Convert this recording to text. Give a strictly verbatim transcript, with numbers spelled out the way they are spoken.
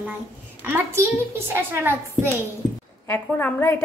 আমার চিনি পিসাসা লাগছে। এখন আমরা এটা।